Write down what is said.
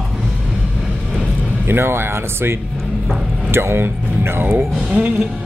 You know, I honestly don't know.